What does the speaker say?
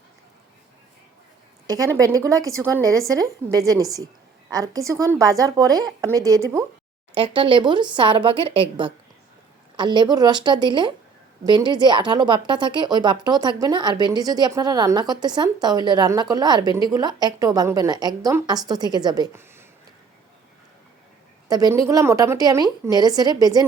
এখানে ভেন্ডিগুলো কিছুক্ষণ নেড়ে চেড়ে ভেজে নিছি। আর কিছুক্ষণ ভাজার পরে আমি দিয়ে দিব একটা লেবুর 4 ভাগের 1 ভাগ। আর লেবুর রসটা দিলে ভেন্ডির যে আঠালো ভাবটা থাকে ওই ভাবটাও থাকবে না। আর ভেন্ডি যদি আপনারা রান্না করতে চান তাহলে রান্না করলে আর ভেন্ডিগুলো একটাও ভাঙবে না, একদম আস্ত থেকে যাবে। তা ভেন্ডিগুলো মোটামুটি আমি নেড়ে চেড়ে ভেজে।